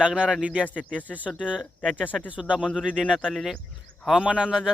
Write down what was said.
लागणारा निधी असते त्याच्यासाठी सुद्धा मंजुरी देण्यात आलेली आहे. हवामान अंदाजा.